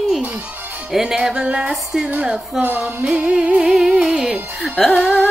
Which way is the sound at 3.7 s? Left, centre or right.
Centre.